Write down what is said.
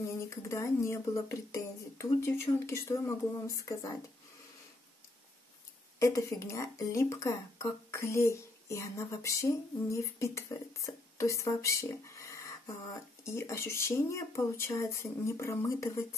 У меня никогда не было претензий. Тут, девчонки, что я могу вам сказать? Эта фигня липкая, как клей, и она вообще не впитывается. То есть вообще. И ощущение получается непромытого.